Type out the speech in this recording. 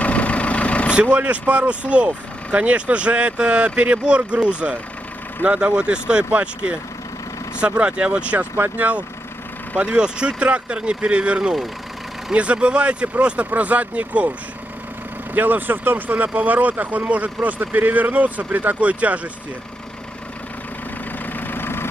Всего лишь пару слов. Конечно же, это перебор груза. Надо вот из той пачки собрать. Я вот сейчас поднял, подвез. Чуть трактор не перевернул. Не забывайте просто про задний ковш. Дело все в том, что на поворотах он может просто перевернуться при такой тяжести.